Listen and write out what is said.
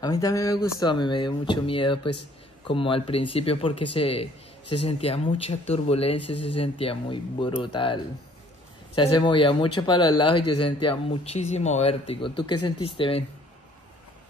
A mí también me gustó, a mí me dio mucho miedo, pues, como al principio, porque se sentía mucha turbulencia, se sentía muy brutal. O sea, se movía mucho para los lados y yo sentía muchísimo vértigo. ¿Tú qué sentiste, Ben?